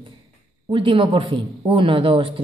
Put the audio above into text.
Último por fin. 1, 2,